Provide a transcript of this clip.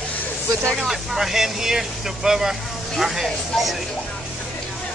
We're taking like my hand here to above our hand. Let's see.